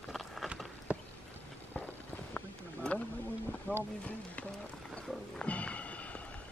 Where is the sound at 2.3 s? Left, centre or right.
Centre.